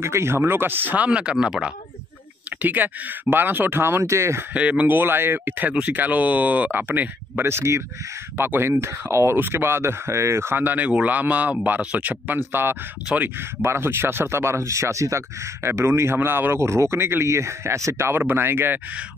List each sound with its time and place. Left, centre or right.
0.0 s speech: right; by 1.7 s centre
2.6 s speech: right
4.0 s speech: right
4.6 s speech: centre